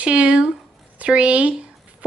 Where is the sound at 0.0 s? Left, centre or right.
Right.